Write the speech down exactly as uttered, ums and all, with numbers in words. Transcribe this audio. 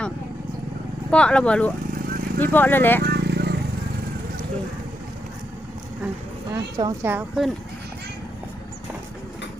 เปาะแล้วบ่ลูก นี่เปาะแล้วแหละ โอเค อ่ะอ่ะสองเช้าขึ้น